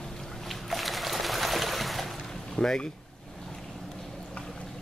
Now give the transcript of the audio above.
Maggie?